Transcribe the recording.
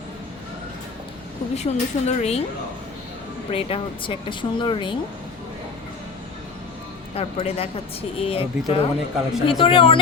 খুবই সুন্দর সুন্দর রিং। তারপরে এটা হচ্ছে একটা সুন্দর রিং। তারপরে দেখাচ্ছি এই একটা। ভিতরে অনেক কালেকশন আছে। ভিতরে।